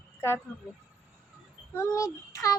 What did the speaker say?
काय थांबू? मम्मी.